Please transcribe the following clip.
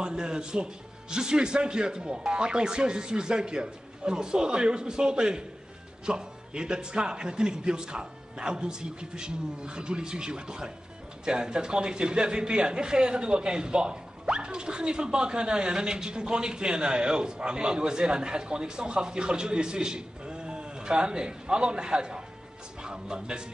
صوتي. Je suis inquiète moi. Attention, je suis inquiète. صوتي واش صوتي؟ شوف، هي دارت سكار، حنا تاني نديرو سكار، نعاودو نسيو كيفاش نخرجوا les sujets واحد اخرين. انت تكونيكتي بلا VPN يا أخي، غدوه كاين الباك. واش دخلني في الباك انايا؟ أنا جيت نكونيكتي انايا، سبحان الله. الوزيرة نحات connexion، خافت يخرجوا les sujets. فاهمني؟ Alors نحاتها. سبحان الله الناس.